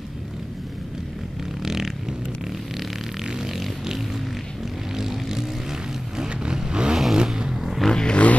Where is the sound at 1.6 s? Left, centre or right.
Centre.